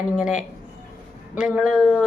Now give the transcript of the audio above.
ഇങ്ങനെ ഞങ്ങൾ.